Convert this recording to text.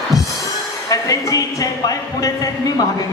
काय त्यांची इच्छा आहे, पाय पुढेच आहेत, मी मागे.